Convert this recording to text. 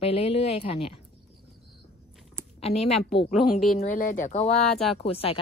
ไปเรื่อยๆค่ะเนี่ย อันนี้แหม่มปลูกลงดินไว้เลย เดี๋ยวก็ว่าจะขุดใส่ก